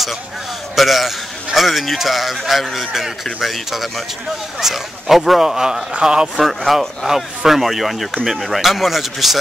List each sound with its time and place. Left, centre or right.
0.7 s a man's voice: centre
6.3 s a man's voice: centre